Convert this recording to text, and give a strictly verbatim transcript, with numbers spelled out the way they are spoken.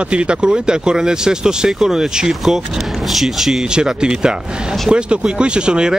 Attività cruenta, ancora nel sesto secolo nel circo c'era attività. Questo qui, qui ci sono i